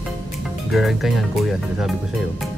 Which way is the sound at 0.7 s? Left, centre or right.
Centre.